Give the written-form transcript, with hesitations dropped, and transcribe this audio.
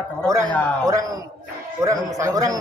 Orang orang orang orang.